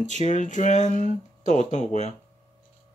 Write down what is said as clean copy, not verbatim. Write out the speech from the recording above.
Children. 또 어떤 거 보여?